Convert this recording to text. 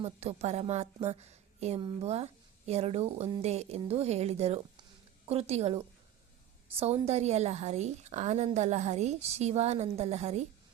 ಮತ್ತು ಪರಮಾತ್ಮ ಎಂಬ ಎರಡೂ ಒಂದೇ ಎಂದು ಹೇಳಿದರು. ಕೃತಿಗಳು: ಸೌಂದರ್ಯಲಹರಿ, ಆನಂದಲಹರಿ, ಶಿವಾನಂದಲಹರಿ.